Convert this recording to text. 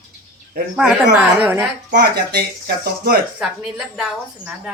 ป้ารัตนาด้วยเหรอเนี่ย ป้าจะเตะจะตบด้วย ศักนินรัตดาวัฒนาดา